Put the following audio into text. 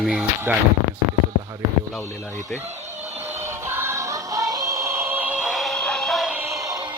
मी गाणे ऐकण्यासाठी सुद्धा हा रेडिओ लावलेला आहे इथे.